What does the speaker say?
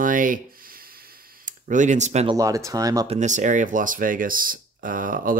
I really didn't spend a lot of time up in this area of Las Vegas, other